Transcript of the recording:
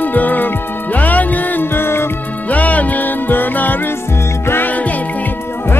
Ndụ, nye anyị ndụ, nye anyị ndụ narịsị ike. Anyị ga-efe.